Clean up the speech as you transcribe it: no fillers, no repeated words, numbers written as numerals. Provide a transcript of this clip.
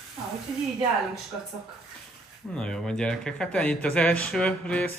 Na, úgyhogy így állunk, skacok. Na jó van, gyerekek, hát ennyit az első rész.